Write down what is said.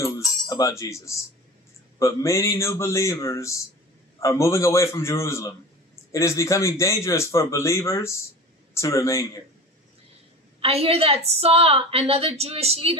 News about Jesus. But many new believers are moving away from Jerusalem. It is becoming dangerous for believers to remain here. I hear that Saul and other Jewish leaders